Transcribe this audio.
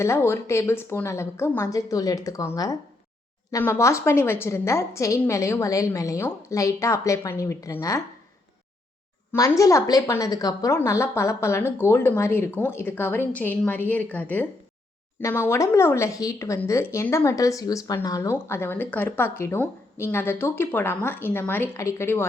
இதில் 1 table spoon அளவுக்கு மஞ்சள் தூள் எடுத்துக்கோங்க. நம்ம வாஷ் பண்ணி வச்சுருந்த செயின் மேலேயும் வளையல் மேலேயும் லைட்டாக அப்ளை பண்ணி விட்டுருங்க. மஞ்சள் அப்ளை பண்ணதுக்கப்புறம் நல்லா பளபளன்னு கோல்டு மாதிரி இருக்கும். இது கவரிங் செயின் மாதிரியே இருக்காது. நம்ம உடம்புல உள்ள ஹீட் வந்து எந்த மெட்டல்ஸ் யூஸ் பண்ணாலும் அதை வந்து கருப்பாக்கிடும். நீங்கள் அதை தூக்கி போடாமல் இந்த மாதிரி அடிக்கடி வாஷ்.